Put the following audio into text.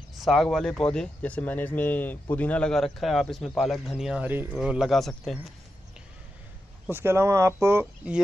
साग वाले पौधे, जैसे मैंने इसमें पुदीना लगा रखा है, आप इसमें पालक, धनिया, हरी लगा सकते हैं। उसके अलावा आप ये